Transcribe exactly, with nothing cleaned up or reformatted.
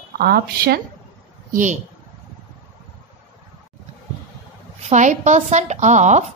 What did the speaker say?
Option A. five percent of.